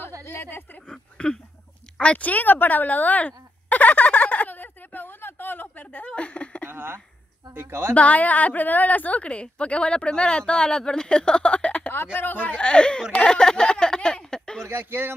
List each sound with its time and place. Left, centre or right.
0.2 s a woman's voice: left
0.8 s a sound: centre
2.0 s fowl: left
6.7 s a sound: right
7.5 s speech: right
7.9 s a woman's voice: left
11.9 s speech: left
12.5 s a woman's voice: centre
13.1 s a sound: centre
14.7 s speech: right